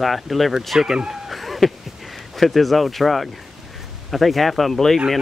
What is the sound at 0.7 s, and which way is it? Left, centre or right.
Speech, centre.